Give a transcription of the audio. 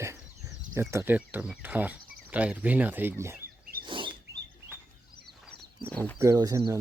જતા ટ્રેક્ટરમાં ઠાર ટાયર ભીના થઈ ગયા. ઉકેળો છે ને.